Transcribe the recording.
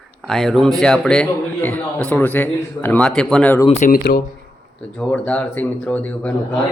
અહીંયા રૂમ છે આપણે, રસોડું છે અને માથે પણ રૂમ છે મિત્રો. તો જોરદાર છે મિત્રો દેવભાઈનું ઘર.